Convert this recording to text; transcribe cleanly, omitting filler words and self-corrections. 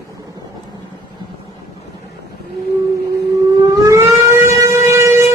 (no speech)